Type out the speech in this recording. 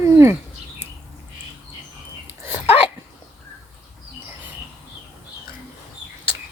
ม เอ้ย